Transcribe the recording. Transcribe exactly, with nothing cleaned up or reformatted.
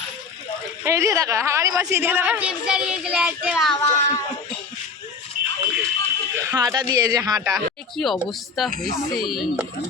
এইদিকে দেখা, হাঁড়ি মাসি, এদিকে দেখা। চলে যাচ্ছে বাবা। হাঁটা দিয়েছে, হাঁটা। কি অবস্থা হয়েছে।